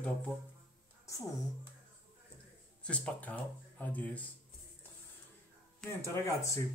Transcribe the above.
Dopo si spaccava, adios. Niente ragazzi.